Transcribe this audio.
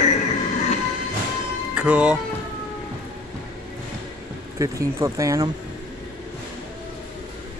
Cool. 15-foot Phantom.